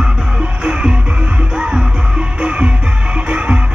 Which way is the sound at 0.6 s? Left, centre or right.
Right.